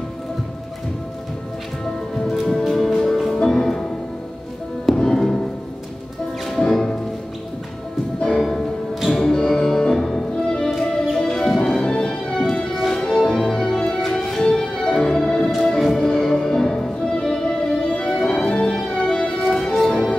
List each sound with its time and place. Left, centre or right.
2.4 s music: centre
4.9 s music: centre
6.6 s music: centre
8.4 s music: centre
10.6 s music: centre
11.1 s music: centre
11.9 s music: left
12.7 s music: centre
15.0 s organ: centre
15.6 s music: centre
17.5 s music: left
18.5 s music: left
18.8 s music: centre